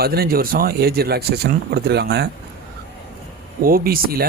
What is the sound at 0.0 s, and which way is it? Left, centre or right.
Speech, right.